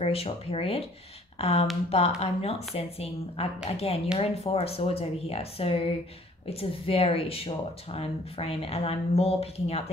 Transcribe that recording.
Very short period. But I'm not sensing, again, you're in Four of Swords over here. So it's a very short time frame, and I'm more picking up.